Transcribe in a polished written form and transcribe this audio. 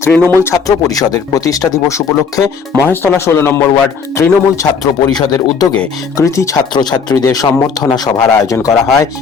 তৃণমূল ছাত্র পরিষদের প্রতিষ্ঠা দিবস উপলক্ষে মহেশতলা 16 নম্বর ওয়ার্ড তৃণমূল ছাত্র পরিষদের উদ্যোগে কৃতি ছাত্রছাত্রীদের সম্বর্ধনা সভার আয়োজন করা হয়।